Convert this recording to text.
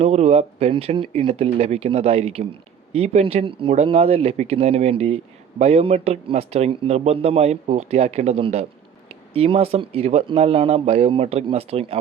800 രൂപ പെൻഷൻ ഇനത്തിൽ ലഭിക്കുന്നതായിരിക്കും. ഈ പെൻഷൻ മുടങ്ങാതെ ലഭിക്കുന്നതിന് വേണ്ടി ബയോമെട്രിക് മസ്റ്ററിംഗ് നിർബന്ധമായും പൂർത്തിയാക്കേണ്ടതുണ്ട്. ഈ മാസം 24-നാണ് ബയോമെട്രിക് മസ്റ്ററിംഗ്.